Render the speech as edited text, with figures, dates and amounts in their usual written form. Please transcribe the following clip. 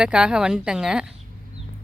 அதுக்காக வந்துட்டேங்க.